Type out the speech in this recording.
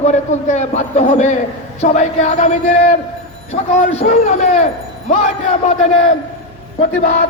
করে তুলতে বাধ্য হবে। সবাইকে আগামী দিনের সকল সংগ্রামে মাঠে ময়দানে প্রতিবাদ।